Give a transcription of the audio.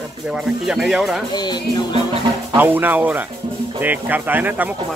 De Barranquilla, media hora, ¿eh? No, una hora. A una hora. De Cartagena estamos como a